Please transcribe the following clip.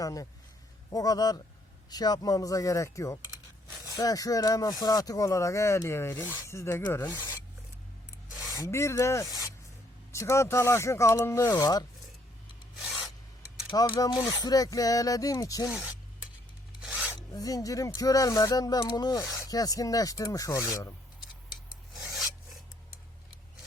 Yani o kadar şey yapmamıza gerek yok. Ben şöyle hemen pratik olarak ayarlayıvereyim. Siz de görün. Bir de çıkan talaşın kalınlığı var. Tabii ben bunu sürekli eğlediğim için zincirim körelmeden ben bunu keskinleştirmiş oluyorum.